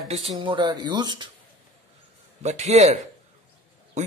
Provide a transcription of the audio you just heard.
Addressing mode are used, but here we